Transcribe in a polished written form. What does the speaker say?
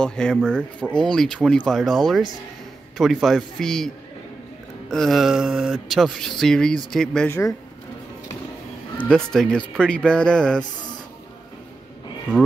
Hammer for only $25. 25 feet, tough series tape measure. This thing is pretty badass.